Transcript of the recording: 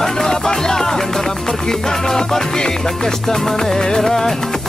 Enredar per allà i enredant per aquí, enredar per aquí. D'aquesta manera.